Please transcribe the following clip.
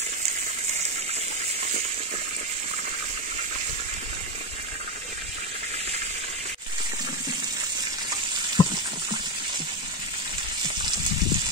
(no speech)